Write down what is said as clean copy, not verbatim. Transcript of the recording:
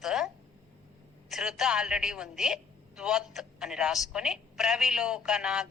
ధృత already ఉంది, త్వత్ అని రాసుకొని ప్రవిలోకన.